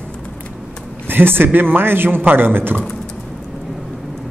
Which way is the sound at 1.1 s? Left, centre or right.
Right.